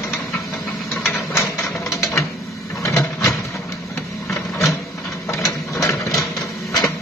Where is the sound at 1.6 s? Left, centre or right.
Left.